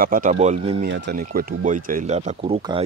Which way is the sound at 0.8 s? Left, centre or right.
Right.